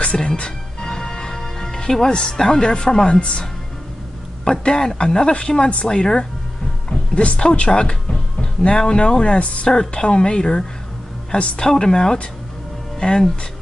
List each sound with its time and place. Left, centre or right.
0.0 s music: left
0.3 s music: centre
2.3 s speech: centre
4.5 s speech: centre